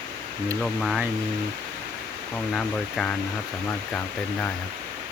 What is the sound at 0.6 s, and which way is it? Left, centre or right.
Speech, centre.